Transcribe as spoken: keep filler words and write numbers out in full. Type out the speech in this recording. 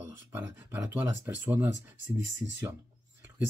Para, para todas las personas sin distinción. Lo que